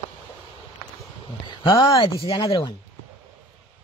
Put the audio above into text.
Ah, this is another one.